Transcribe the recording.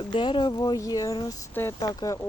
Дерево є, росте таке.